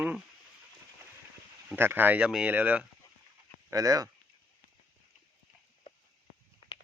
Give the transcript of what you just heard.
ทักทายยามีเร็วเร็ว เร็ว